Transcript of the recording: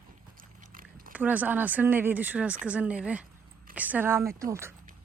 Burası anasının eviydi, şurası kızının evi. İkisi de rahmetli oldu.